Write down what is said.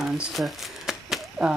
To